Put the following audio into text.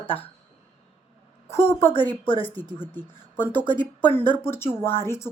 होता. खूप गरीब परिस्थिती होती, पण तो कधी पंढरपूरची वारी चुक.